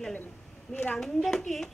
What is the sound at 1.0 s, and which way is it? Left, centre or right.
Speech, centre.